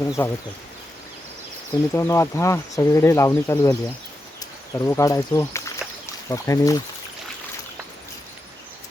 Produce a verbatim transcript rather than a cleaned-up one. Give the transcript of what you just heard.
स्वागत करतो. तर मित्रांनो, आता सगळीकडे लावणी चालू झाली आहे. सर्व काढायचो पफ्यानी.